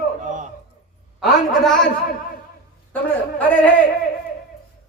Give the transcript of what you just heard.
આન કદાચ તમને અરે રે.